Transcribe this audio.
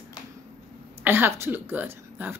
I have to look good. I have